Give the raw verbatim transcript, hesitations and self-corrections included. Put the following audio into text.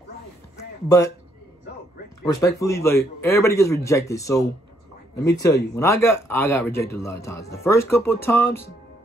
But respectfully, like, everybody gets rejected. So let me tell you, when I got, I got rejected a lot of times. The first couple of times,